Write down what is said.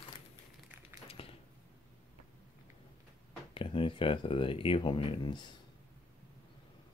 Guessing these guys are the evil mutants.